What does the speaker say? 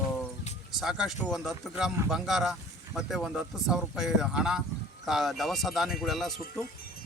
ಸಾಕಷ್ಟು ಒಂದು 10 ಗ್ರಾಮ್ ಬಂಗಾರ ಮತ್ತು ಒಂದು 10,000 ರೂಪಾಯಿ ಹಣ, ದವಸ ಧಾನ್ಯಗಳೆಲ್ಲ ಸುಟ್ಟು.